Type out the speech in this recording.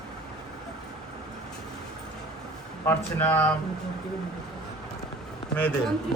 পারছি না। মেয়েদের।